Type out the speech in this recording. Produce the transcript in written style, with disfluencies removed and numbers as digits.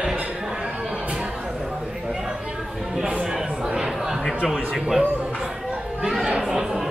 めっちゃ美味しいこれ。